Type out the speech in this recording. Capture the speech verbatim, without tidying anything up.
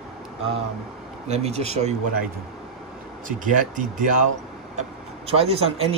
Um, let me just show you what I do to get the dial. Uh, try this on any.